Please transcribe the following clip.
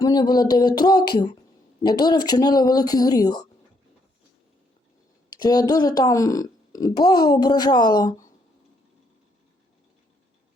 Мені було 9 років, я дуже вчинила великий гріх. Що я дуже там Бога ображала.